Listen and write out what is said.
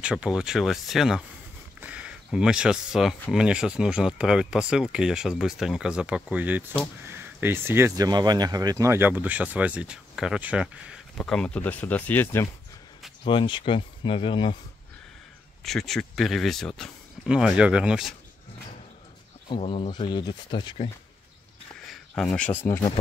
Что получилось сено? Мне сейчас нужно отправить посылки. Я сейчас быстренько запакую яйцо и съездим. А Ваня говорит, ну, а я буду сейчас возить. Короче, пока мы туда-сюда съездим, Ванечка, наверное, чуть-чуть перевезет. Ну, а я вернусь. Вон он уже едет с тачкой. А ну сейчас нужно.